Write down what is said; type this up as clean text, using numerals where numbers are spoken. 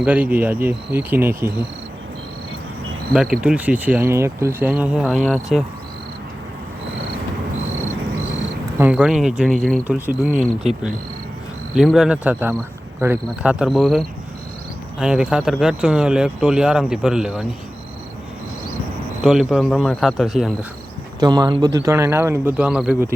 કરી ગઈ, આજે વીખી નાખી છે. બાકી તુલસી છે અહીંયા, એક તુલસી અહીંયા છે, અહીંયા છે. હું ઘણી છે ઝીણી ઝીણી તુલસી દુનિયાની થઈ પડી. લીમડા નથી થતા આમાં ઘડીકમાં, ખાતર બહુ થાય. અહીંયાથી ખાતર કાઢશું ને એટલે એક ટોલી આરામથી ભરી લેવાની. ટોલી પ્રમાણે ખાતર છે અંદર. ચોમાસાનું બધું તણાઈને આવે ને બધું આમાં ભેગું થઈ.